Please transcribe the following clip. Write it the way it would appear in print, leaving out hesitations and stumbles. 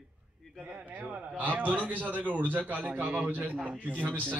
आप दोनों के साथ अगर उड़ जा काले कावा हो जाए, क्योंकि हम इस।